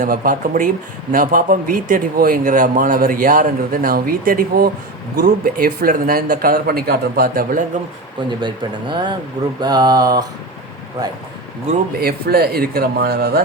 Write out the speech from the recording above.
நம்ம பார்க்க முடியும். நான் பார்ப்போம் V34ங்கிற மாணவர் யாருங்கிறது. நான் V34 group எஃப்ல இருந்து நான் இந்த கலர் பண்ணி காட்டுறேன், பார்த்தா விளங்கும். கொஞ்சம் வெயிட் பண்ணுங்க. Group right, group எஃப்ல இருக்கிற மாணவர் தான்.